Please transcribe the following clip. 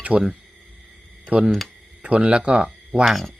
ชน ชน ชนแล้วก็ว่าง